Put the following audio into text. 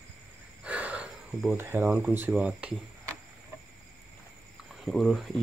बहुत हैरान कुन सी बात थी। और।